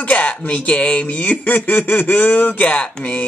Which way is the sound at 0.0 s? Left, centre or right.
Left.